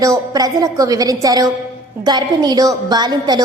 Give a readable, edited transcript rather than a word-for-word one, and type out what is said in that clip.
ప్రజలకు వివరించారు. గర్భిణీలు, బాలింతలు.